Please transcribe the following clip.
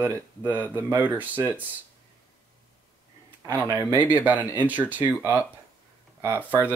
That the motor sits, I don't know, maybe about an inch or two up further.